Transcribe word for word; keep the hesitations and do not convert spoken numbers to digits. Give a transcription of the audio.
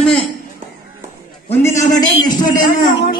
ఉంది కాబట్టి next time.